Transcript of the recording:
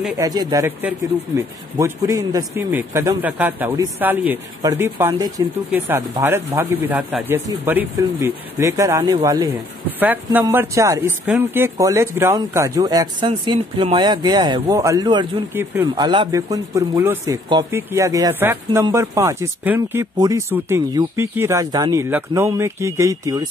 As a director के रूप में भोजपुरी इंडस्ट्री में कदम रखा था और इस साल ये प्रदीप पांडे चिंटू के साथ भारत भाग्य विधाता जैसी बड़ी फिल्म भी लेकर आने वाले हैं। फैक्ट नंबर 4, इस फिल्म के कॉलेज ग्राउंड का जो एक्शन सीन फिल्माया गया है वो अल्लू अर्जुन की फिल्म अला वैकुंठपुरमुलो से कॉपी किया गया था। फैक्ट नंबर 5, इस फिल्म की पूरी शूटिंग यूपी की राजधानी लखनऊ में की गई थी और।